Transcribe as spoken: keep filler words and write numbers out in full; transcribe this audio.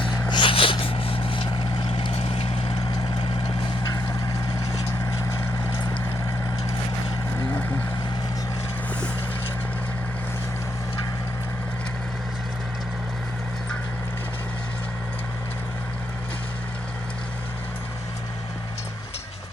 (no speech)